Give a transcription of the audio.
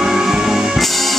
(no speech)